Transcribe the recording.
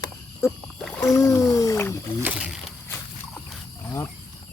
อึ๊บ ครับ